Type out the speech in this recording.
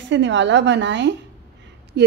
से निवाला बनाएं। ये।